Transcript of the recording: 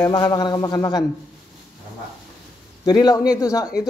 Makan, makan, makan, makan. Jadi lauknya itu.